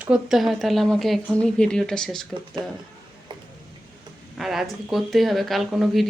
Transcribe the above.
করতে হয় তাহলে আমাকে এখনই ভিডিওটা শেষ করতে হবে, আর আজকে করতেই হবে, কাল কোনো ভিডিও।